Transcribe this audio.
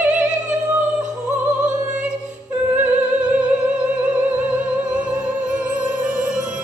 Your whole life through.